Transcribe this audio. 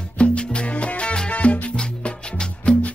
(no speech)